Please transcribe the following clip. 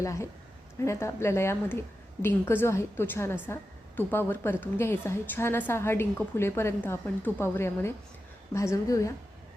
आहे. आणि आता आपल्याला यामध्ये डिंक जो आहे तो छान असा तुपावर परतून घ्यायचा आहे. छान असा हा डिंक फुलेपर्यंत आपण तुपावर यामध्ये भाजून घेऊया.